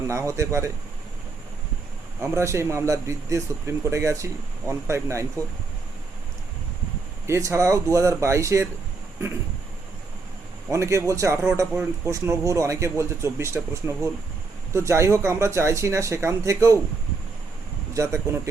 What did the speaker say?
না হতে পারে। আমরা সেই মামলার বিরুদ্ধে সুপ্রিম কোর্টে গেছি 1594। এছাড়াও 2022-এর অনেকে বলছে 18টা প্রশ্ন ভুল, অনেকে বলছে 24টা প্রশ্ন ভুল। তো যাই হোক, আমরা চাইছি না সেখান থেকেও যাতে কোনো।